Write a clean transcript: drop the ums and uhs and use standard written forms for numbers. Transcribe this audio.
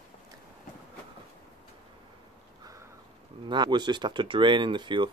And that was just after draining the fuel.